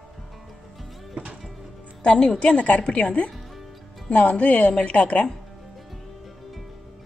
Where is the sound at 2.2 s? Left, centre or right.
Left.